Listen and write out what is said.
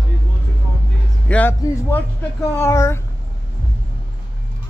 Please watch your car, please. Yeah, please watch the car.